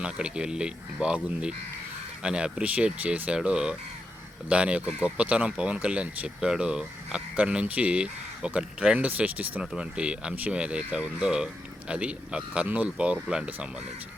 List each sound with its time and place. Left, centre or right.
0.0 s speech: centre